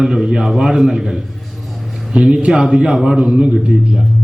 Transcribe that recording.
ഈ അവാർഡ് നൽകൽ. എനിക്ക് അധികം അവാർഡൊന്നും കിട്ടിയിട്ടില്ല.